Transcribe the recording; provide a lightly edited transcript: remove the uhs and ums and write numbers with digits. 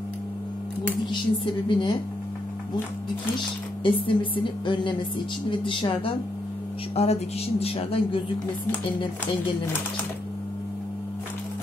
Bu dikişin sebebi ne? Bu dikiş esnemesini önlemesi için ve dışarıdan şu ara dikişin dışarıdan gözükmesini engellemek için.